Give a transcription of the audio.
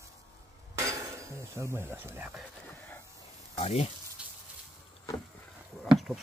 Să-l mai las o leacă. Are. Stop.